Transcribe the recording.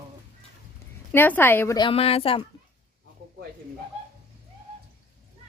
แนวใส่บ่ได้เอามาซ้ำ เอากล้วยทิมก่อน.